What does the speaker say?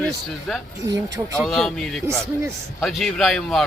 Siz de? İyiyim çok şükür. Allah'ım iyilik versin. İsminiz? Hacı İbrahim var.